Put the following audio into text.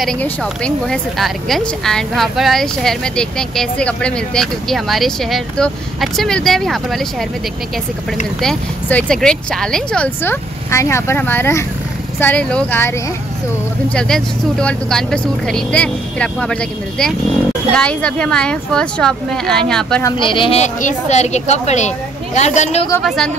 करेंगे शॉपिंग, वो है सितारगंज। एंड वहाँ पर वाले शहर में देखते हैं कैसे कपड़े मिलते हैं, क्योंकि हमारे शहर तो अच्छे मिलते हैं, यहाँ पर वाले शहर में देखते हैं कैसे कपड़े मिलते हैं। So it's a great challenge also. And यहाँ पर हमारा सारे लोग आ रहे हैं। सो अभी हम चलते हैं सूट वाली दुकान पे, सूट खरीदते हैं, फिर आपको वहाँ पर जाके मिलते हैं। गाइस अभी हम आए हैं फर्स्ट शॉप में एंड यहाँ पर हम ले रहे हैं इस सर के कपड़े। यार गन्नू को पसंद।